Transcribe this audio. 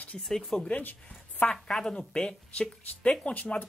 Que isso aí que foi o grande facada no pé. Tinha que ter continuado.